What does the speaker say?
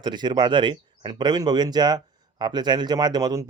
खात्रीशीर बाजार आहे आणि प्रवीण भाऊ यांच्या आपल्या चॅनलच्या माध्यमातून.